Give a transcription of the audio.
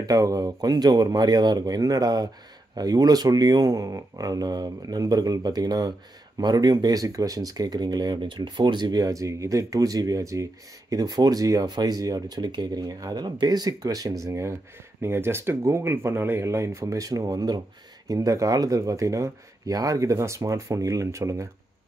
கேட்டால் கொஞ்சம் ஒரு மாதிரியாக தான் இருக்கும். என்னடா இவ்வளோ சொல்லியும் நண்பர்கள் பார்த்திங்கன்னா மறுபடியும் பேசிக் கொஷின்ஸ் கேட்குறீங்களே அப்படின்னு சொல்லிட்டு 4GB ஆச்சு, இது 2GB ஆச்சு, இது 4Gயா 5G அப்படின்னு சொல்லி கேட்குறீங்க. அதெல்லாம் பேசிக் கொஷின்ஸுங்க. நீங்கள் ஜஸ்ட்டு கூகுள் பண்ணாலே எல்லா இன்ஃபர்மேஷனும் வந்துடும். இந்த காலத்தில் பார்த்தீங்கன்னா யார்கிட்ட தான் ஸ்மார்ட் ஃபோன் இல்லைன்னு சொல்லுங்கள்.